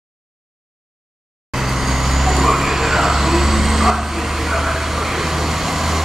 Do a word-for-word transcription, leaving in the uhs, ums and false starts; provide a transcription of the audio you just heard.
Úkol jedenáct. Platí je připraven k odjezdu.